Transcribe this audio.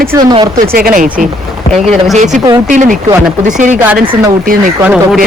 കാണിച്ചതൊന്ന് ഓർത്ത് വെച്ചേക്കണേ ചേച്ചി. എനിക്ക് ചിലപ്പോ ചേച്ചി ഇപ്പൊ ഊട്ടിയിൽ നിൽക്കുവാണ്, പുതുശ്ശേരി ഗാർഡൻസ് എന്ന ഊട്ടിയിൽ നിൽക്കുവാണ്.